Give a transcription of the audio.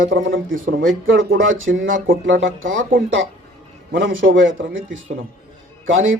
మనం తీస్తున్నాం. ఎక్కడ కూడా చిన్న కొట్లాట కాకుండా మనం శోభయాత్రని తీస్తున్నాం. కానీ.